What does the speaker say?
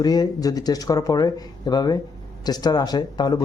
ঘুরিয়ে যদি টেস্ট করার পরে এভাবে টেস্টার আসে তাহলে।